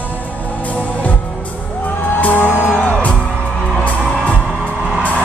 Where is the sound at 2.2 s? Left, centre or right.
Left.